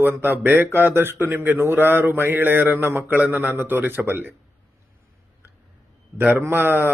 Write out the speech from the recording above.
ಬೇಕಾದಷ್ಟು ನಿಮ್ಗೆ ನೂರಾರು ಮಹಿಳೆಯರನ್ನ, ಮಕ್ಕಳನ್ನ ನಾನು ತೋರಿಸಬಲ್ಲೆ. ಧರ್ಮ.